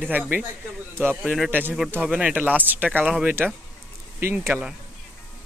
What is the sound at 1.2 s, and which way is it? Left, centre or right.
Speech, centre.